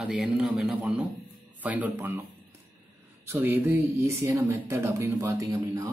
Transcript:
அது என்னன்னு நம்ம என்ன பண்ணணும், ஃபைண்ட் அவுட் பண்ணணும். ஸோ அது எது ஈஸியான மெத்தட் அப்படின்னு பார்த்தீங்க அப்படின்னா,